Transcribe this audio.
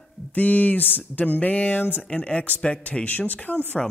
these demands and expectations come from?